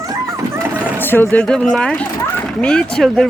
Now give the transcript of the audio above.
Çıldırdı bunlar. Mi çıldır.